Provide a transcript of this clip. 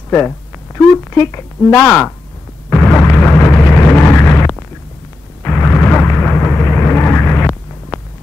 Tu tik na.